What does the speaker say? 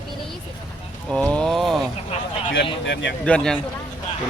ปีนี้ 20 ค่ะ อ๋อ เดือนหยัง เดือนหยัง?